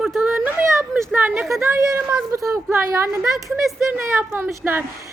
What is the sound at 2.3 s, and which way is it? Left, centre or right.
Speech, right.